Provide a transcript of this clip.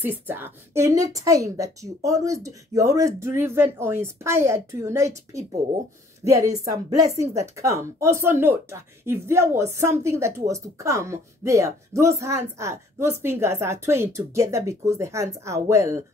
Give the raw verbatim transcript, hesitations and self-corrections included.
Sister, any time that you always you're always driven or inspired to unite people, there is some blessings that come. Also note, if there was something that was to come there, those hands are, those fingers are twined together because the hands are well.